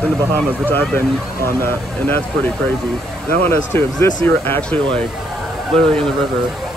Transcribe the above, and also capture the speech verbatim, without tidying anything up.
In the Bahamas, which I've been on that, and that's pretty crazy. That one has tubes. This, you're actually like literally in the river.